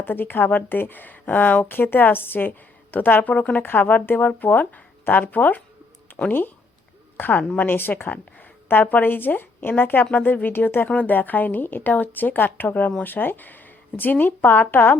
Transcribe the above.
তাড়াতাড়ি খাবার দে, ও খেতে আসছে। তো তারপর ওখানে খাবার দেওয়ার পর তারপর উনি খান, মানে এসে খান। তারপর এই যে এনাকে আপনাদের ভিডিওতে এখনও দেখায়নি, এটা হচ্ছে কাঠঠোকরা মশাই, যিনি পাটা।